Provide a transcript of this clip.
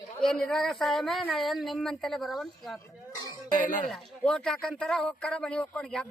ಏನ್ ಇದ್ರಾಗ ಸಾಯಮ ನಾ ಏನ್ ನಿಮ್ಮಂತೆಲ್ಲ ಬರವಂತ ಕೇಳ್ತಾರೆ. ಏನಿಲ್ಲ, ಓಟ್ ಹಾಕಂತಾರ, ಹೋಗ್ತಾರ, ಮನಿ ಹೋಗ್ಕೊಂಡು.